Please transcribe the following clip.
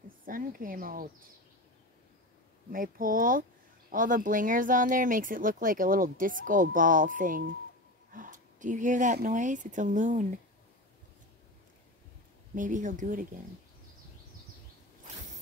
The sun came out. My pole, all the blingers on there makes it look like a little disco ball thing. Do you hear that noise? It's a loon. Maybe he'll do it again.